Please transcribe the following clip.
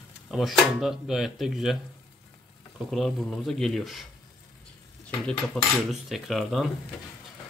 Ama şu anda gayet de güzel kokular burnumuza geliyor. Şimdi kapatıyoruz tekrardan.